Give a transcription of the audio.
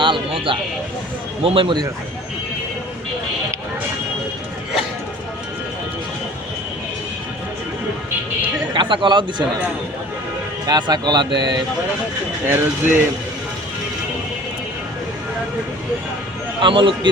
লাল মজা, মুম্বাই মরিচ আছে। কাঁচা কলাও দিছে না, কাঁচা কলা দেয়। এর যে আমলকি।